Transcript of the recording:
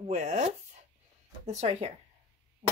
With this right here.